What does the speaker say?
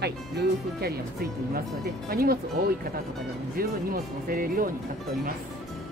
はい、ルーフキャリアもついていますので、荷物多い方とかでも十分荷物乗せれるようになっております。